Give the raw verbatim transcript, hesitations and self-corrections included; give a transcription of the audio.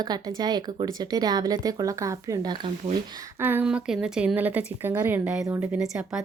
കട്ടൻ ചായയൊക്കെ കുടിച്ചിട്ട് രാവിലത്തേക്കുള്ള കാപ്പി ഉണ്ടാക്കാൻ പോയി. നമുക്ക് ഇന്ന് ഇന്നലത്തെ ചിക്കൻ കറി ഉണ്ടായതുകൊണ്ട് പിന്നെ ചപ്പാത്തി.